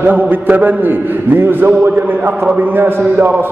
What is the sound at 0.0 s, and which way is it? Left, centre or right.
A man's voice, right.